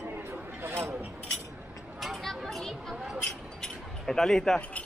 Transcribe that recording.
Estamos listos. ¿Está lista?